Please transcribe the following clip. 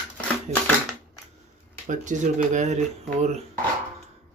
125 रुपये का है। और।